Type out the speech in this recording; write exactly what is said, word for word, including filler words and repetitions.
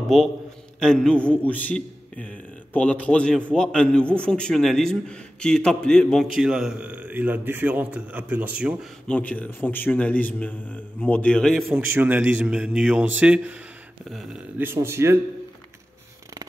Un nouveau aussi, pour la troisième fois, un nouveau fonctionnalisme qui est appelé, bon, qui a, il a différentes appellations, donc fonctionnalisme modéré, fonctionnalisme nuancé, euh, l'essentiel.